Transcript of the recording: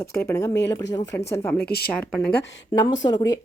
Subscribe பண்ணுங்கள். மேலும் பிடிச்சவங்க ஃப்ரெண்ட்ஸ் அண்ட் ஃபேமிலிக்கு ஷேர் பண்ணுங்கள். நம்ம சொல்லக்கூடிய